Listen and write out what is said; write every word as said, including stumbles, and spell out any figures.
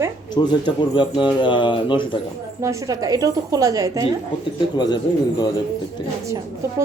ছোট সাইজটা পড়বে আপনার নয়শো টাকা। নয়শো টাকা। এটাও তো খোলা যায়, তাই না? প্রত্যেকটাই খোলা যাবে, রিং করা যাবে প্রত্যেকটাই। আচ্ছা, তো।